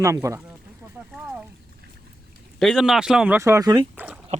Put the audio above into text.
নাম করা। এই জন্য আসলাম আমরা সরাসরি।